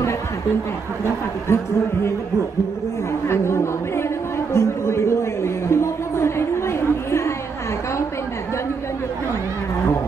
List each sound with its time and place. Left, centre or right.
1.5 s speech: left
3.3 s chatter: left
4.6 s a sound: left